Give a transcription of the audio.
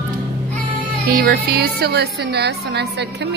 He refused to listen to us when I said, come